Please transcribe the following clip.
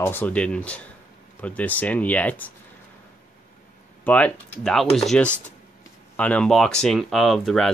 Also didn't put this in yet, but that was just an unboxing of the